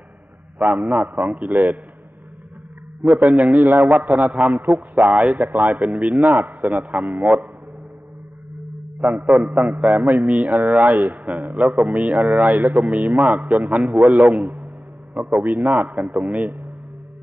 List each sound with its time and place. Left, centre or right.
0.7 s a man's voice: centre
3.0 s a man's voice: right
9.0 s a man's voice: right
12.1 s speech: centre
12.4 s a man's voice: right